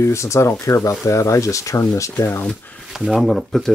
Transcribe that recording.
Since I don't care about that, I just turn this down, and now I'm going to put this.